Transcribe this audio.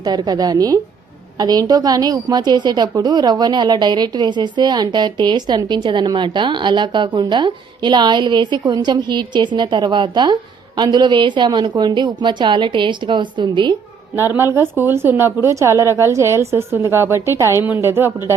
కదా అని. అదేంటో కానీ ఉప్మా చేసేటప్పుడు రవ్వని అలా డైరెక్ట్ వేసేస్తే అంటే టేస్ట్ అనిపించదనమాట. అలా కాకుండా ఇలా ఆయిల్ వేసి కొంచెం హీట్ చేసిన తర్వాత అందులో వేసామనుకోండి, ఉప్మా చాలా టేస్ట్గా వస్తుంది. నార్మల్గా స్కూల్స్ ఉన్నప్పుడు చాలా రకాలు చేయాల్సి వస్తుంది కాబట్టి టైం ఉండదు. అప్పుడు.